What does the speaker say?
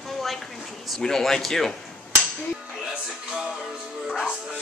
I don't like cream cheese. We don't like you.